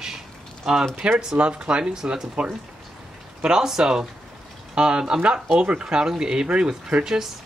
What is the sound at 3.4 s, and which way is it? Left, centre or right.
Speech, centre.